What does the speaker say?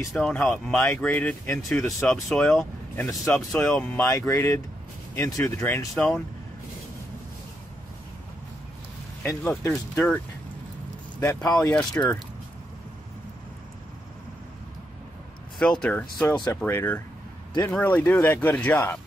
Stone, how it migrated into the subsoil, and the subsoil migrated into the drainage stone. And look, there's dirt. That polyester filter, soil separator, didn't really do that good a job.